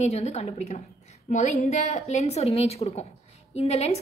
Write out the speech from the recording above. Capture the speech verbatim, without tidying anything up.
Image வந்து கண்டுபிடிக்கணும். முதல்ல இந்த லென்ஸ் ஒரு இமேஜ் கொடுக்கும். இந்த லென்ஸ்.